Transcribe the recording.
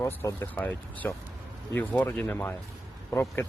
Просто віддихають. Все. Їх в городі немає. Пробки.